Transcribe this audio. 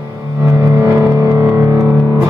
(no speech)